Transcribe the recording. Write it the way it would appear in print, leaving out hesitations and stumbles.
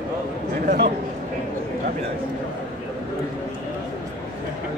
I know. That'd be nice.